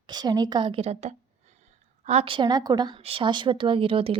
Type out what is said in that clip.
ಕ್ಷಣಿಕ ಆಗಿರುತ್ತೆ. ಆ ಕ್ಷಣ ಕೂಡ ಶಾಶ್ವತವಾಗಿರೋದಿಲ್ಲ.